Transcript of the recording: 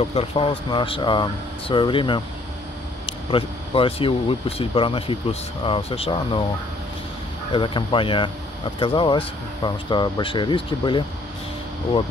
Доктор Фауст наш в свое время просил выпустить баранофикус в США, но эта компания отказалась, потому что большие риски были. Вот.